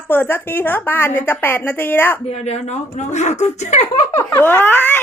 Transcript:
เปิดสักทีเถอะบ้านเนี่ยจะ8 นาทีแล้ว เดี๋ยวเดี๋ยวน้องน้องหากุญแจ โอ้ย